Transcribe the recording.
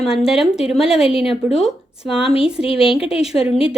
అందరం తిరుమల వెళ్ళినప్పుడు స్వామి శ్రీ వెంకటేశ్వరుణ్ణి.